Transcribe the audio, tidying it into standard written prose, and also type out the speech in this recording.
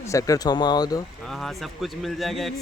Sector 6માં આવો તો. हाँ, सब कुछ मिल जाएगा।